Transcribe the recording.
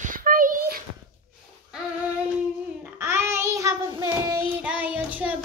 Hi. And I haven't made a YouTube.